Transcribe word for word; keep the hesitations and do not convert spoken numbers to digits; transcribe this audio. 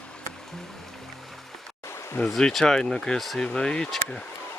Надзвичайно красива річка.